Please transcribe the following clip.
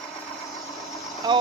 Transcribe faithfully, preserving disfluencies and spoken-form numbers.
เอา